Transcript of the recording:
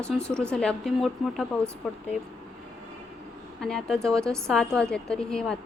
सुरू झाले, अगदी मोठमोठा पाऊस पडतोय आणि आता जवळजवळ 7 वाजले तरी हे.